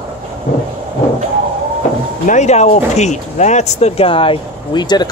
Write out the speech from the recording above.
Night Owl Pete, that's the guy. We did a